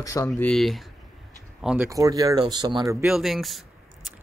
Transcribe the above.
On the courtyard of some other buildings.